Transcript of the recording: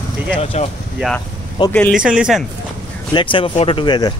ठीक है? Ciao, ciao. Yeah. Okay, listen, listen. Let's have a photo together.